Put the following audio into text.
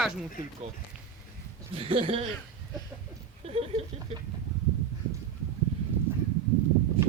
Mu tylko.